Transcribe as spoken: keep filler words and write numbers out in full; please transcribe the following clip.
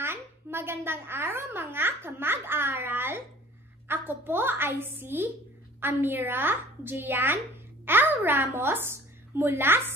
Magandang araw mga kamag-aral. Ako po ay si Amira Gian L. Ramos mula.